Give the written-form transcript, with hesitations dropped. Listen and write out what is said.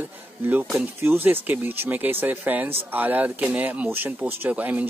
लोग कंफ्यूज है इसके बीच में। कई सारे फैंस RRR के नए मोशन पोस्टर को, I mean.